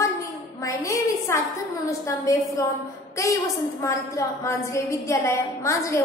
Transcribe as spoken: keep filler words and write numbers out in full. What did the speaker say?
Morning. My name is Sarthak Manoj Tambe from Kai Vasant Manjre Vidyalaya, Manjre.